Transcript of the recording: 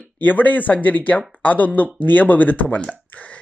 എവിടെയും സഞ്ചരിക്കാം, അതൊന്നും നിയമവിരുദ്ധമല്ല.